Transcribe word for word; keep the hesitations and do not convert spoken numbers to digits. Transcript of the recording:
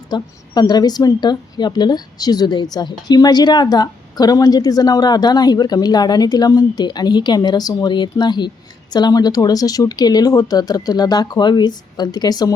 आता पंधरा वीस मिनटं हे आपल्याला शिजू द्यायचं आहे. ही माझी राधा, खरं म्हणजे तिचं नाव राधा नाही बरं का, मी लाडाने तिला म्हणते आणि ही कॅमेरासमोर येत नाही. चला म्हटलं थोडंसं शूट केलेलं होतं तर तिला दाखवावीच, पण ती काही समोर.